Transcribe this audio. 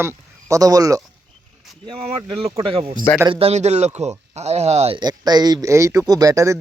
কত বললো? আমার 1.5 লক্ষ টাকা পড়ছে। ব্যাটারির দামই 1.5 লক্ষ। হায় হায়, একটা এইটুকু ব্যাটারির।